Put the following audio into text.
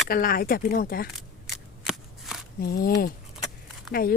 ก็หลายจ้ะพี่น้องจ้ะ นี่ ได้อยู่